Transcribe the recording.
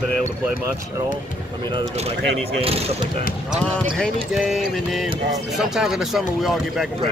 Been able to play much at all? I mean, other than like Haney's game and stuff like that. Haney game, and then sometimes in the summer we all get back and play.